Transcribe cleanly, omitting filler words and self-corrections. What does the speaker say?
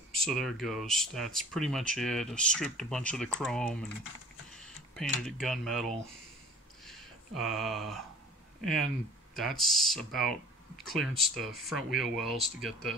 So there it goes. That's pretty much it. I stripped a bunch of the chrome and painted it gunmetal. And that's about clearance the front wheel wells to get the